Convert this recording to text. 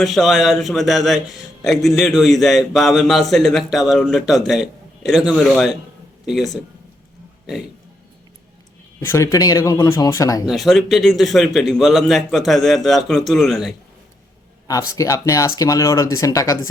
সমস্যা হয়, অনেক সময় দেখা যায় একদিন লেট হয়ে যায়, বা আমার মাল চাইলাম একটা আবার অন্যটাও দেয়, এরকমেরও হয়, ঠিক আছে। এই শরীফ ট্রেডিং এরকম কোনো সমস্যা নাই? না, শরীফ ট্রেডিং তো শরীফ ট্রেডিং, বললাম না এক কথা যে তার কোনো তুলনা নাই। আজকে আপনি মালের অর্ডার দিচ্ছেন, টাকা দিচ্ছেন।